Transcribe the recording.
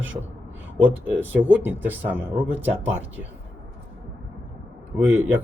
Хорошо. От сьогодні те ж саме робить ця партія. Ви як